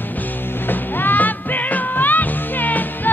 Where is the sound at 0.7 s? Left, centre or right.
Left.